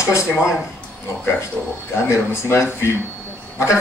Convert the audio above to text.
Что снимаем? Ну как что, вот камера, мы снимаем фильм. А как